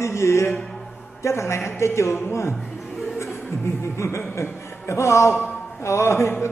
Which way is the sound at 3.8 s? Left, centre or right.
Left.